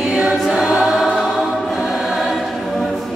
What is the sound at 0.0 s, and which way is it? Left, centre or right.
Choir, centre.